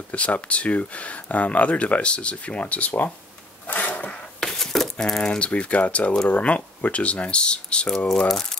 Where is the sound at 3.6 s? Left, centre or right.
Left.